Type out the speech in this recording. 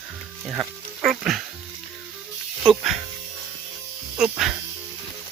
นี่ครับ อึ๊บ อึ๊บ อึ๊บ